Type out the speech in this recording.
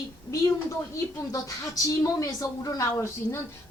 미움도 이쁨도 다 지 몸에서 우러나올 수 있는.